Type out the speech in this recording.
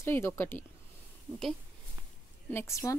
ఇది ఒకటి. Okay, next one.